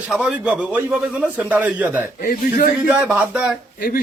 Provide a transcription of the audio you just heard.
স্বাভাবিকভাবে ওইভাবে যেন সেন্টারে ইয়ে দেয়, খিচুড়ি দেয়, ভাত দেয়।